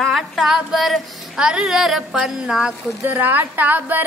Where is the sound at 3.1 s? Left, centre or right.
Right.